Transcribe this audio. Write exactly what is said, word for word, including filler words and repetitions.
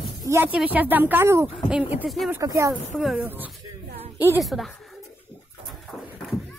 Я тебе сейчас дам камеру, и ты снимешь, как я прыгаю. Иди сюда.